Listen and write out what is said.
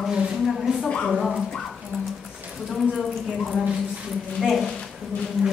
생각을 했었고요. 부정적이게 바라보실 수도 있는데 그 부분들.